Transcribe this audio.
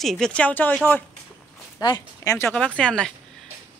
Chỉ việc treo chơi thôi. Đây, em cho các bác xem này.